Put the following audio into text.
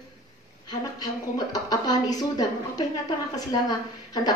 Hanak haan ko met ap-apan isuda. Apay ngata nga kasla nga handa.